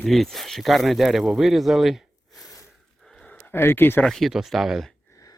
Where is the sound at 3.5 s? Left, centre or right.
Left.